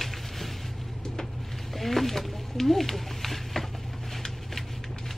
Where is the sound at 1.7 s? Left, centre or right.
Centre.